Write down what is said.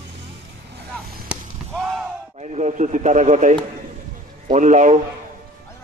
Point goes to Sitarakottai. 1 love.